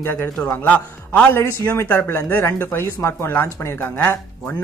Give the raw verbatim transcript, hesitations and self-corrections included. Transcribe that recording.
இந்தியாவுக்கு எடுத்து வருவாங்களா? ஆல்ரெடி சியோமி தரப்புல இருந்து ரெண்டு five G smart phone launch பண்ணியிருக்காங்க. ஒன்று.